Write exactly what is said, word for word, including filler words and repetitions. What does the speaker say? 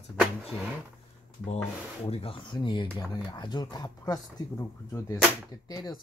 그런지 뭐 우리가 흔히 얘기하는 아주 다 플라스틱으로 구조돼서 이렇게 때려서.